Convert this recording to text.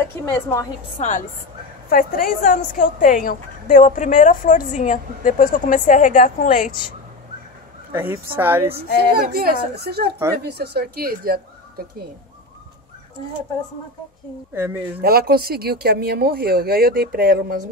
Aqui mesmo, ó, Rhipsalis. Faz 3 anos que eu tenho. Deu a primeira florzinha, depois que eu comecei a regar com leite. É Rhipsalis. Você já tinha visto essa orquídea, Toquinho? É, parece um macaquinho. É mesmo. Ela conseguiu, que a minha morreu. E aí eu dei pra ela umas